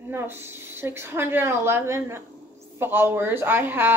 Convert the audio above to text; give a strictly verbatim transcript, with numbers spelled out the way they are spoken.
No, six hundred eleven followers. I have.